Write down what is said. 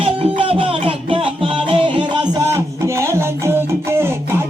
Male Raza ஏலஞ்சுக்கு.